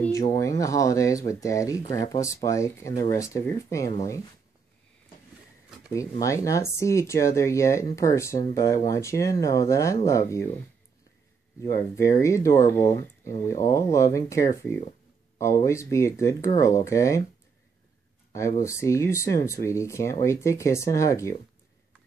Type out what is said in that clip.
Enjoying the holidays with Daddy, Grandpa Spike, and the rest of your family. We might not see each other yet in person, but I want you to know that I love you. You are very adorable, and we all love and care for you. Always be a good girl, okay? I will see you soon, sweetie. Can't wait to kiss and hug you.